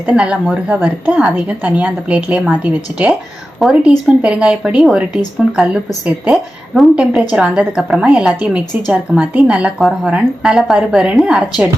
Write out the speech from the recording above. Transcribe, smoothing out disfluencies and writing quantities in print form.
நல்லா முருக வறுத்து அதையும் தனியாக அந்த பிளேட்லேயே மாற்றி வச்சுட்டு 1 டீஸ்பூன் பெருங்காயப்பொடி, 1 டீஸ்பூன் கல்லுப்பு சேர்த்து ரூம் டெம்பரேச்சர் வந்ததுக்கப்புறமா எல்லாத்தையும் மிக்சி ஜாருக்கு மாற்றி நல்லா கொரஹொரன்னு நல்லா பருபருன்னு அரைச்சி எடுத்து.